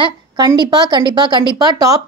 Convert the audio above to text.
கண்டிப்பாக கண்டிப்பாக கண்டிப்பாக டாப்.